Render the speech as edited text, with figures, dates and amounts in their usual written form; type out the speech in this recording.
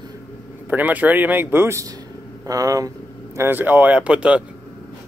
Pretty much ready to make boost. And I put the